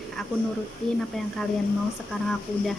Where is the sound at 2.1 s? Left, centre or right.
Centre.